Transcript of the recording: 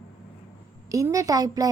இந்த டைப்பில்.